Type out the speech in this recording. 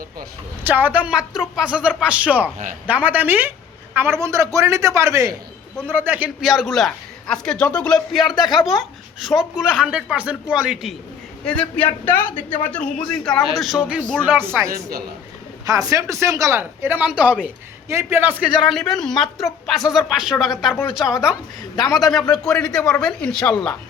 500। চাওয়া দাম মাত্র 5500। হ্যাঁ। দামাদামি আমার বন্ধুরা করে নিতে পারবে। বন্ধুরা দেখেন পেয়ারগুলা, আজকে যতগুলো পেয়ার দেখাবো সবগুলো 100% কোয়ালিটি। এই যে পেয়ারটা দেখতে পাচ্ছেন, হুমুজিং কালার মধ্যে shocking boulder size. Same colour. হ্যাঁ, same to same colour, এটা মানতে হবে। এই পেয়ার আজকে যারা নেবেন মাত্র 5500 টাকা, তারপরে চাওয়া দাম, দামাদামি আপনারা করে নিতে পারবেন ইনশাল্লাহ।